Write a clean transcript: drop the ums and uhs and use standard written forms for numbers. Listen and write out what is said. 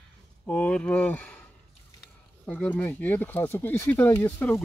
और अगर मैं ये दिखा सकूँ, इसी तरह ये इस तरह।